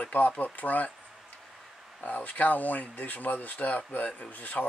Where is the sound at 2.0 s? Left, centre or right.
Left.